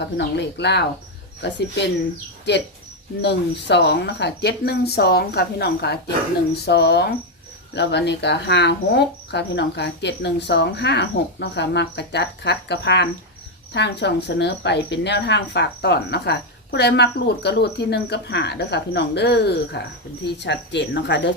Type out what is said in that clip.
พี่น้องเลขเล่าวก็สิเป็น712นะคะ712ค่ะพี่น้องค่ะ712แล้ววันนี้ก็56ค่ะพี่น้องค่ะ71256เนาะค่ะมักกระจัดคัดกระพาน ทางช่องเสนอไปเป็นแนวทางฝากตอนเนาะค่ะผู้ใดมักรูดก็รูดที่1กับ5เด้อค่ะ พี่น้องเด้อค่ะ เป็นที่ชัดเจนเนาะค่ะเดี๋ยว